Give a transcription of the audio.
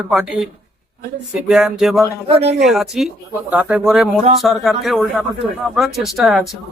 Party CPIM যেভাবে আমরা আছি, তাতে করে মোদী সরকারকে উল্টানোর জন্য আমরা চেষ্টায় আছি।